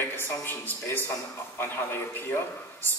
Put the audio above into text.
Make assumptions based on how they appear,